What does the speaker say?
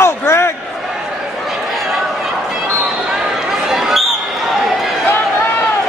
Greg.